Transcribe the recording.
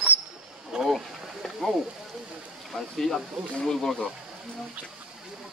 អូអូបានស៊ីអត់មួយវល់ទៅ។